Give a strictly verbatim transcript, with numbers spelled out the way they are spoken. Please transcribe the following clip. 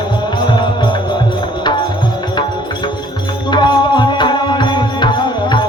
तुका म्हणे.